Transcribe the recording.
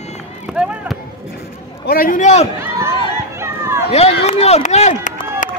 ¡Ahora, Junior! ¡Bien, Junior, bien!